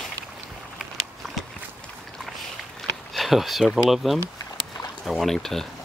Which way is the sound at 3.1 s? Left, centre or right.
Centre.